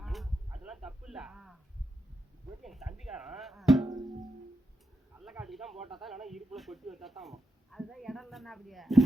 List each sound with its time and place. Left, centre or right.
0.0 s a sound: centre
2.6 s speech: centre
3.8 s music: centre
5.1 s speech: centre